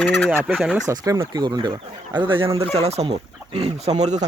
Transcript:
आपल्या चॅनलला सबस्क्राईब नक्की करून ठेवा. आता त्याच्यानंतर चला समोरचं.